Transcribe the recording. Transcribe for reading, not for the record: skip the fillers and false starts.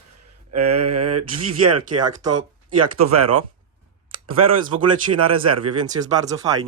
Drzwi wielkie, jak to Vero. Vero jest w ogóle dzisiaj na rezerwie, więc jest bardzo fajnie.